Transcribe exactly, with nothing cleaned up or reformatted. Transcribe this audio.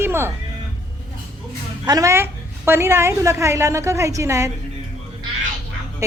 मग अन्वय, पनीर आहे तुला खायला? नका खायची नाहीत.